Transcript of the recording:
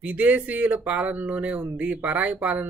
విదేశీయుల పాలనలోనే ఉంది, పరాయి పాలన.